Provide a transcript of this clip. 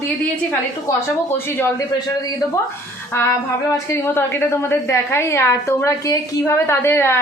দিয়ে দিয়েছি, খালি একটু কষাবো, কষিয়ে জল দিয়ে প্রেশারে দিয়ে দেবো। ভাবলাম আজকে রিমো তরকারিটা তোমাদের দেখাই, আর তোমরা কে কীভাবে তাদের।